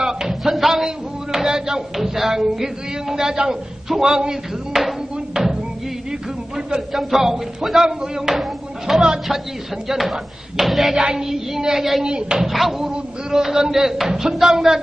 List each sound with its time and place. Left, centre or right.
0.0 s music: centre
2.0 s a man's voice: centre
5.3 s a sound: centre
6.9 s a man's voice: centre
11.0 s a man's voice: centre
12.0 s speech: centre
12.4 s a man's voice: centre